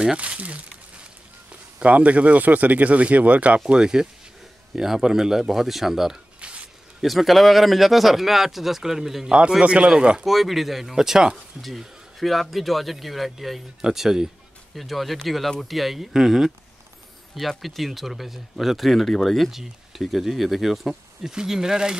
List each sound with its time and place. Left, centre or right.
0.2 s speech: right; by 6.1 s centre
6.4 s zipper: right
7.0 s speech: centre
9.6 s speech: right
10.2 s speech: centre